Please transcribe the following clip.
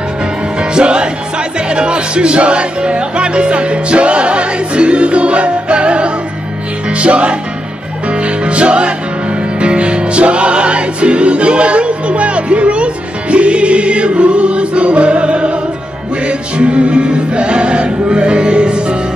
Joy. Size 8.5 shoes. Joy. Buy me something. Joy to the world. Joy, joy, joy to the world. He rules the world. He rules. He rules the world with truth and grace.